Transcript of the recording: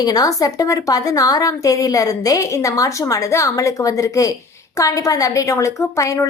September 16ஆம் தேதியில இருந்தே இந்த மாற்றமானது அமலுக்கு வந்திருக்கு. கண்டிப்பா இந்த அப்டேட் உங்களுக்கு பயனுள்ள.